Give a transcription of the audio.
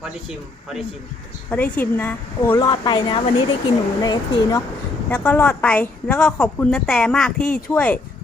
พอได้ชิม พอได้ชิม พอได้ชิมนะ โอ้รอดไปนะ วันนี้ได้กินหนูใน FC เนาะแล้วก็รอดไปแล้วก็ขอบคุณนะแต่มากที่ช่วย